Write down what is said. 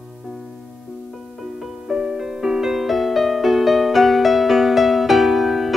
(no speech)